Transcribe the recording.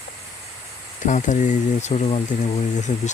তাড়াতাড়ি এই যে ছোটো বালতিটা ভরে গেছে।